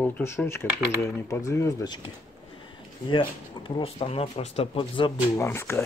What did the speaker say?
Болтушочка, тоже они под звездочки. Я просто-напросто подзабыл вам сказать.